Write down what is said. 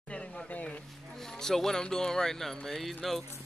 So what I'm doing right now, man, you know,